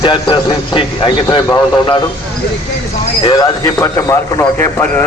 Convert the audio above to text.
విద్యార్థి నుంచి అంకితమై భావంతో ఉన్నాడు. ఏ రాజకీయ పార్టీ మారకుండా ఒకే పార్టీ.